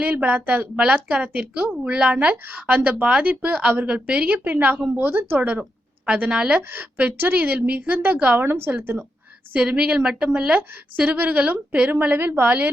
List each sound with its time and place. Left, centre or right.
0.0 s a woman's voice: right
0.8 s a woman's voice: right
2.3 s a woman's voice: right
4.9 s a woman's voice: right
5.4 s a woman's voice: right
7.3 s a woman's voice: right
8.1 s a woman's voice: right
8.4 s a woman's voice: right
9.5 s a woman's voice: right